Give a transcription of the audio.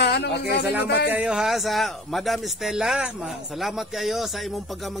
Okay, salamat kayo ha sa Madam Estela. Salamat kayo sa imong pagkamang.